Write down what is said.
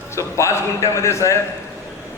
So 5 गुंठ्यामध्ये Saheb.